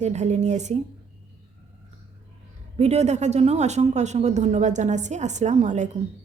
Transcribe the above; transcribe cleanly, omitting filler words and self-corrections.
ঢেলে নিয়েছি। ভিডিও দেখার জন্য অসংখ্য অসংখ্য ধন্যবাদ জানাচ্ছি। আসসালামু আলাইকুম।